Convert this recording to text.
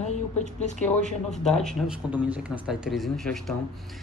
E o Pet Please, que hoje é novidade, né? Os condomínios aqui na cidade de Teresina já estão